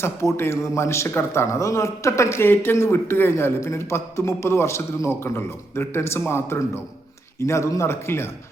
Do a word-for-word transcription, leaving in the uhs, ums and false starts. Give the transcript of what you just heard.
Support ചെയ്യുന്നത് മനുഷ്യക്കടത്താണ്. അതൊന്ന് ഒറ്റട്ടം കയറ്റി അങ്ങ് വിട്ടു കഴിഞ്ഞാൽ പിന്നെ ഒരു പത്ത് മുപ്പത് വർഷത്തിന് നോക്കണ്ടല്ലോ, റിട്ടേൺസ് മാത്രം ഉണ്ടാവും. ഇനി അതൊന്നും നടക്കില്ല.